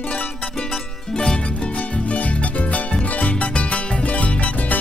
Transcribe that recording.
(no speech)